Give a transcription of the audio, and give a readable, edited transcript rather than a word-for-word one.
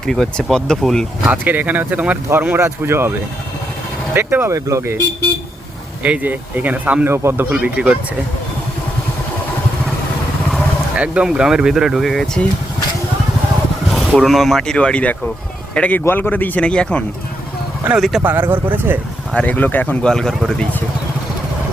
বিক্রি করছে পদ্ম ফুল। আজকের এখানে হচ্ছে তোমার ধর্মরাজ পুজো হবে, দেখতে পাবে ব্লগে। এই যে এখানে সামনেও পদ্ম ফুল বিক্রি করছে। একদম গ্রামের ভিতরে ঢুকে গেছি। পুরনো মাটির বাড়ি দেখো, এটা কি গোয়াল করে দিয়েছে নাকি এখন? মানে ওদিকটা পাকার ঘর করেছে, আর এগুলোকে এখন গোয়াল ঘর করে দিয়েছে।